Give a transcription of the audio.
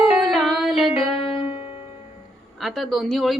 लाल ग. आता दोन्ही ओळी.